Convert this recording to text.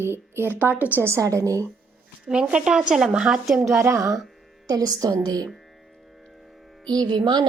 ఏర్పాటు చేశాడని వెంకటాచల మహాత్యం ద్వారా తెలుస్తోంది. ఈ విమానం.